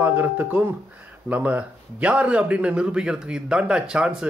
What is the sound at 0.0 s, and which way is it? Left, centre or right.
A man's voice, right.